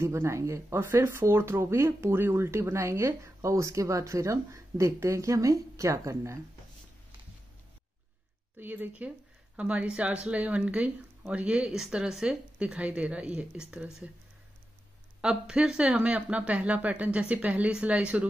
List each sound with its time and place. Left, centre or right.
0.0 s speech: right
8.5 s speech: right
15.2 s speech: centre